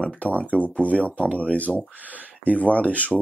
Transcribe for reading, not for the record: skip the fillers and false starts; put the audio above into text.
Même temps, hein, que vous pouvez entendre raison et voir les choses.